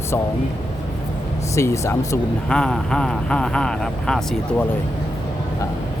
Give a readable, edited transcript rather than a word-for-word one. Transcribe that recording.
2 430 5555นะครับ54ตัวเลย